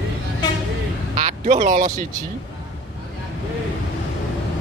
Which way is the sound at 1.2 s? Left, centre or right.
Right.